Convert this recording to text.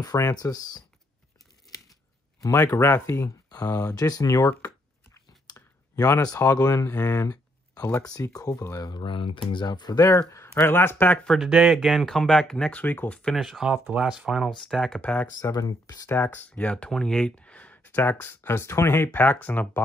Francis, Mike Rathy, Jason York, Giannis Hoglund, and Alexei Kovalev rounding things out for there. All right, last pack for today. Again, come back next week. We'll finish off the last final stack of packs. 7 stacks. Yeah, 28 stacks. That's 28 packs in a box.